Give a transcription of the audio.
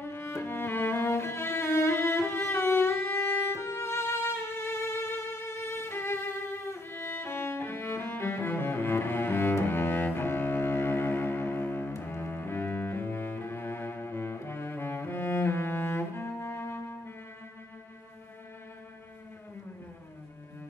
(no speech)